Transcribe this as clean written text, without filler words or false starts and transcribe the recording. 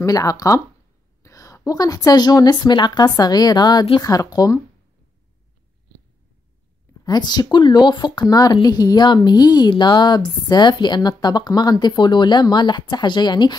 ملعقة، وغنحتاجو نصف ملعقة صغيرة د الخرقوم. هادشي كله فوق نار اللي هي مهيله بزاف، لأن الطبق ما غنضيفوا له لا ما لا حتى حاجة، يعني.